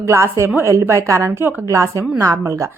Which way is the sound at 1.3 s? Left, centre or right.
Right.